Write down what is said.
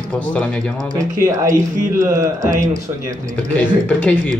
Risposta alla mia chiamata. Perché I feel. Io non so niente. Perché I feel?